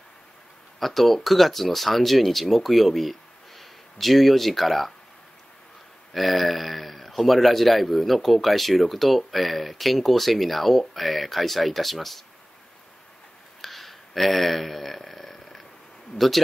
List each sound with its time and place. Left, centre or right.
0.7 s speech: centre
6.1 s speech: centre
13.6 s a sound: centre